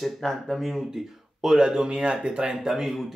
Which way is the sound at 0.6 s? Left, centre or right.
Centre.